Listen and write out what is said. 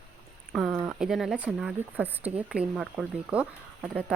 ಇದನ್ನೆಲ್ಲ ಚೆನ್ನಾಗಿ ಫಸ್ಟಿಗೆ ಕ್ಲೀನ್ ಮಾಡ್ಕೊಳ್ಬೇಕು. ಅದರ.